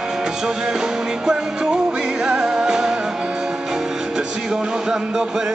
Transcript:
Que soy el único en tu vida. Te sigo notando.